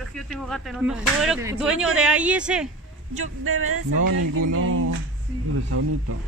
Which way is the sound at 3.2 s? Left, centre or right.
Right.